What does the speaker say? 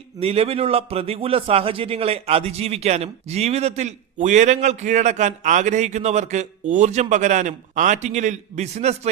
നിലവിലുള്ള പ്രതികൂല സാഹചര്യങ്ങളെ അതിജീവിക്കാനും ജീവിതത്തിൽ ഉയരങ്ങൾ കീഴടക്കാൻ ആഗ്രഹിക്കുന്നവർക്ക് ഊർജം പകരാനും ആറ്റിങ്ങലിൽ ബിസിനസ്.